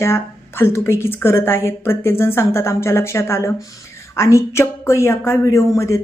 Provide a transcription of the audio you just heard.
फालतूपैकीच करत आहेत. प्रत्येकजण सांगतात आमच्या लक्षात आलं आणि चक्क एका व्हिडिओमध्ये.